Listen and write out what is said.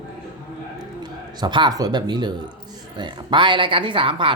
สภาพสวยแบบนี้เลย เนี่ยไปรายการที่3ผ่าน